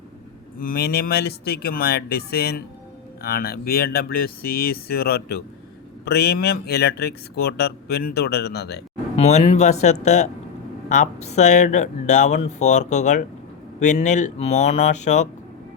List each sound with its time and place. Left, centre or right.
0.6 s speech: left
9.1 s speech: left